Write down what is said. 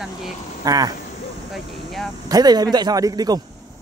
Làm việc. À. Rồi chị thấy thầy Minh Tuệ xong rồi đi cùng.